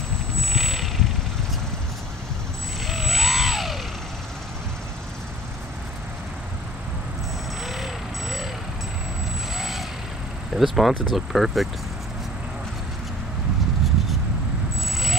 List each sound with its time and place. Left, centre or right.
0.4 s vehicle: centre
2.9 s vehicle: centre
7.6 s vehicle: centre
9.6 s vehicle: centre
10.5 s speech: centre